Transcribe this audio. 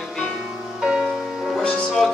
Where she saw.